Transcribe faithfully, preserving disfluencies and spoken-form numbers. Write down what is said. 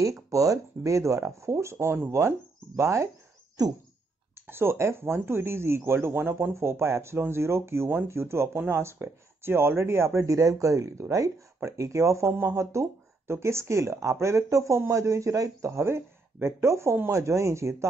એક પર બે દ્વારા force on one by two so F one two it is equal to one upon four pi epsilon zero Q one Q two upon R square જે already આપણે derive કરી લીધું right પણ એ કેવા ફોર્મમાં હતું તો કે સ્કેલર આપણે વેક્ટર ફોર્મમાં જોઈએ છીએ રાઈટ તો હવે વેક્ટર ફોર્મમાં જોઈએ છીએ તો.